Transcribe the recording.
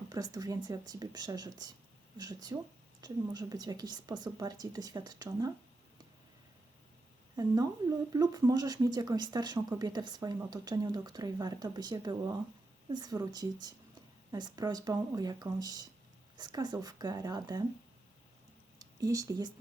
Po prostu więcej od ciebie przeżyć w życiu, czyli może być w jakiś sposób bardziej doświadczona. No, lub możesz mieć jakąś starszą kobietę w swoim otoczeniu, do której warto by się było zwrócić z prośbą o jakąś wskazówkę, radę. Jeśli jest